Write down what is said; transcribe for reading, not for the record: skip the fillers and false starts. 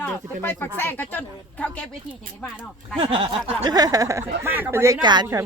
ไปปักแซงก็จนเขาเก็บเวทีจะได้มาเนาะ มากั บรรยากาศค่ะ